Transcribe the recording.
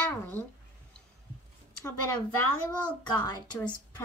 Stanley have been a valuable guide to his.